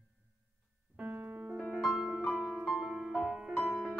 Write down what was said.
(no speech)